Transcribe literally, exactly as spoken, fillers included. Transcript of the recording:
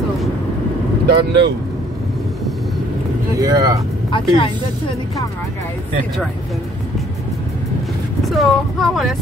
Don't know. Yeah. I'm trying to turn the camera, guys. Driving. So, I want to.